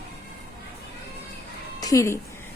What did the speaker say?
3।